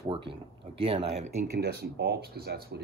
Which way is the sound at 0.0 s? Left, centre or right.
Centre.